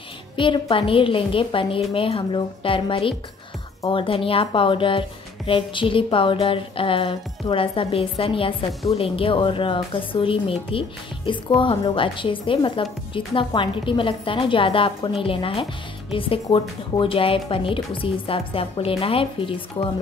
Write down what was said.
फिर पनीर लेंगे। पनीर में हम लोग टर्मरिक और धनिया powder, red chilli powder, थोड़ा सा बेसन या सत्तू लेंगे और कसूरी मेथी। इसको हम लोग अच्छे से, मतलब जितना क्वांटिटी में लगता है ना, ज़्यादा आपको नहीं लेना है, जिससे कोट हो जाए पनीर उसी हिसाब से आपको लेना है। फिर इसको हम